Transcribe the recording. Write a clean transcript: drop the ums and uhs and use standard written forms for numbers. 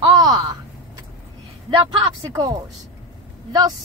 The popsicles, the